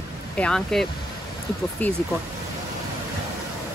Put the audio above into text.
E anche il tuo fisico.